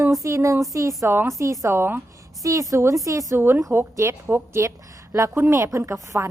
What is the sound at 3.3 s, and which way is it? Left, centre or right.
A woman's voice, right.